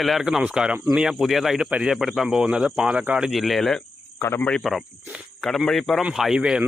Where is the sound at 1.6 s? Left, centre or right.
Centre.